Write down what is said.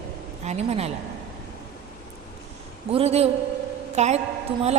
आणि म्हणाला, गुरुदेव, काय तुम्हाला